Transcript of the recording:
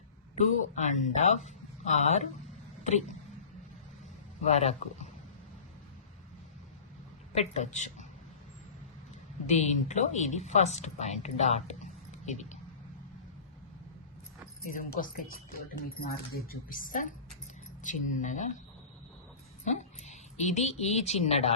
2.5 are 3 వరకు పెట్టొచ్చు. దీంట్లో ఇది first point dot. ఇది ఇంకో స్కెచ్ తోటి మీకు మార్క్ చేసి చూపిస్తా చిన్నగా. ఇది ఈ చిన్న డాట్.